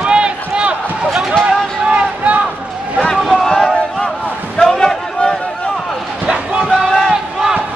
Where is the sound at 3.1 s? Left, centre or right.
Centre.